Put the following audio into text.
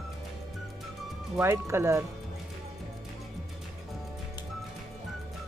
White color.